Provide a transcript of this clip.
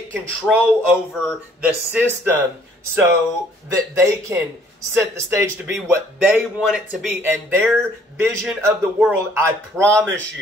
Control over the system so that they can set the stage to be what they want it to be. And their vision of the world, I promise you,